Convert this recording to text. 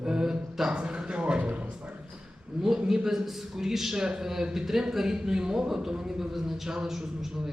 Так. Це категорія у вас, так? Ну, ніби скоріше підтримка рідної мови, то ми ніби визначали, що можливо.